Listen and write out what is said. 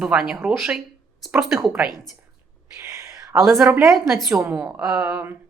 Вибивання грошей з простих українців. Але заробляють на цьому.